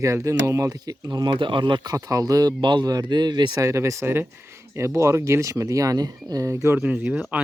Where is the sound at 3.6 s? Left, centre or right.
Right.